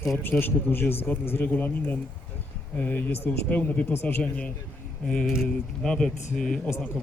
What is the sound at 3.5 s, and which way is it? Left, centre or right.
Speech, left.